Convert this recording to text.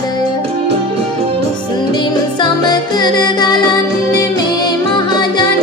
උස් බිම් සම කර ගලන්නේ මේ මහජන.